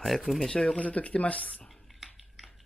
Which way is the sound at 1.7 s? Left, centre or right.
Centre.